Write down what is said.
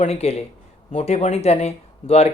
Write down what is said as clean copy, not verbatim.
केले. मोठेपणी त्याने.